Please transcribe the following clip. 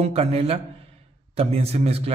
Con canela también se mezcla.